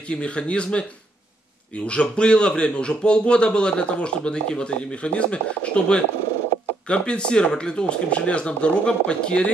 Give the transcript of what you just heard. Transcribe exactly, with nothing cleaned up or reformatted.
Механизмы, и уже было время, уже полгода было для того, чтобы найти вот эти механизмы, чтобы компенсировать литовским железным дорогам потери.